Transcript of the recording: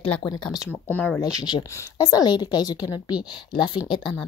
Like when it comes to my relationship, as a lady, guys, you cannot be laughing at another.